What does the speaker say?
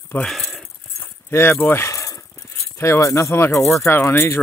But yeah, boy, tell you what, nothing like a workout on these.